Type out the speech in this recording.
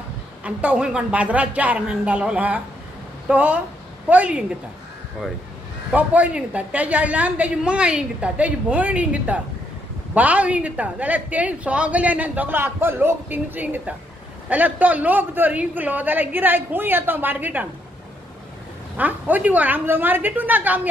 आनी तो खंय कोण बाजारात 4 म्हयने जालोलो आहा, तो पयलीं इंगता. तो पयलीं इंगता, तेज्या कडल्यान तेजी माय इंगता, तेजी भयण इंगता, भाव इंगता, जाल्यार ते सगल्यान सगलो आख्खो लोक थिंगच इंगता. जाल्यार तो लोक जर इंकलो जाल्यार गिरायक खंय येता मार्केटान? आं, अदी वर आमचो मार्केटूय नाका आमी.